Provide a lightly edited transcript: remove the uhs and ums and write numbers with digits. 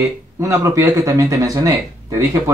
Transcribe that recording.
Una propiedad que también te mencioné. Te dije, por